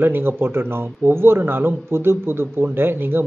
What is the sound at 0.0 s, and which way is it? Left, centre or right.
Speech, right.